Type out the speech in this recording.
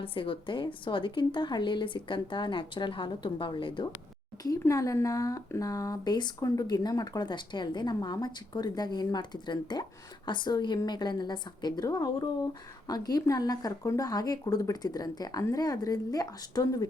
ಸಿಗುತ್ತೆ. ಸೊ ಅದಕ್ಕಿಂತ ಹಳ್ಳಿಯಲ್ಲಿ ಸಿಕ್ಕಂಥ ನ್ಯಾಚುರಲ್ ಹಾಲು ತುಂಬ ಒಳ್ಳೆಯದು. ಗೀಬ್ನಾಲನ್ನು ಬೇಯಿಸ್ಕೊಂಡು ಗಿಣ್ಣ ಮಾಡ್ಕೊಳ್ಳೋದು ಅಷ್ಟೇ ಅಲ್ಲದೆ, ನಮ್ಮ ಮಾಮ ಚಿಕ್ಕವರಿದ್ದಾಗ ಏನು ಮಾಡ್ತಿದ್ರಂತೆ, ಹಸು ಎಮ್ಮೆಗಳನ್ನೆಲ್ಲ ಸಾಕಿದ್ರು. ಅವರು ಆ ಗೀಬ್ನಾಲನ್ನ ಕರ್ಕೊಂಡು ಹಾಗೆ ಕುಡಿದು ಬಿಡ್ತಿದ್ರಂತೆ. ಅಂದರೆ ಅದರಲ್ಲಿ ಅಷ್ಟೊಂದು.